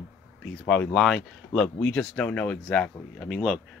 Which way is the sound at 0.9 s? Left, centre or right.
Centre.